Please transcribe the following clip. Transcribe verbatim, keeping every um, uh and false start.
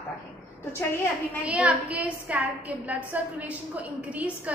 है। तो चलिए अभी मैं ये आपके स्कैल्प के ब्लड सर्कुलेशन को इंक्रीज कर।